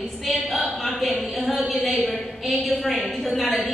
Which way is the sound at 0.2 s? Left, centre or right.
Centre.